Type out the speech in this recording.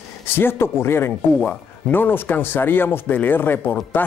Si esto ocurriera en Cuba, no nos cansaríamos de leer reportajes.